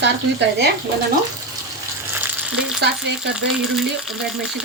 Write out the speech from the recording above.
ಸಾರು ಕುದೀತಾ ಇದೆ. ಇವಾಗ ನಾನು ಸಾಸಿವೆ, ಕರ್ಬೇವು, ಈರುಳ್ಳಿ, ಒಂದೆರಡು ಮೆಣಸಿನ್ಕಾಯಿ.